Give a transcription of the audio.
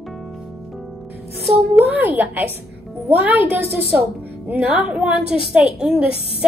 So why, guys? Why does the soap not want to stay in the